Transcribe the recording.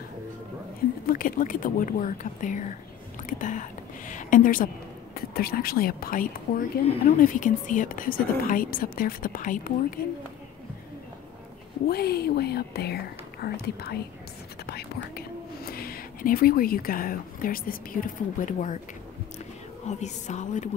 And look at the woodwork up there. Look at that. And there's actually a pipe organ. I don't know if you can see it, but those are the pipes up there for the pipe organ. Way, way up there are the pipes for the pipe organ. And everywhere you go, there's this beautiful woodwork. All these solid